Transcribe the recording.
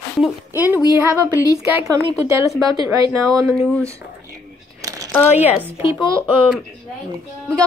And we have a police guy coming to tell us about it right now on the news. Yes, people, we got.